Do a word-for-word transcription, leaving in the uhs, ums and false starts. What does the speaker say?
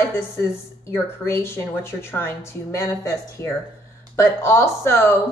This is your creation, what you're trying to manifest here, but also